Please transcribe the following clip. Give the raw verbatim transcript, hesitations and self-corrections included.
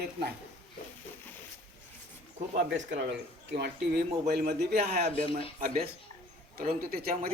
येत नाही. खूप अभ्यास करावा लागेल किंवा टी व्ही, मोबाईलमध्ये बी आहे अभ्या अभ्यास, परंतु त्याच्यामध्ये.